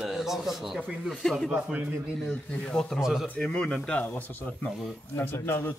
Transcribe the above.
Så att du ska få in luft så att vattnet rinner ut i bottenhålet. Så i munnen där och så öppnar du. När du